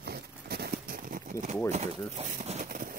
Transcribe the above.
Good boy, Trigger.